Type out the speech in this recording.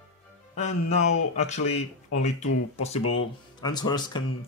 And now actually only two possible answers can